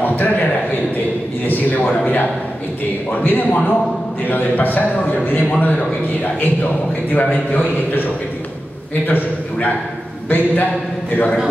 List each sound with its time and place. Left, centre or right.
0.0 s a man's voice: left